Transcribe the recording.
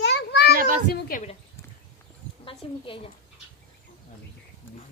લે, પાછી મૂકી બેટા, પાછી મૂકી આવી જા.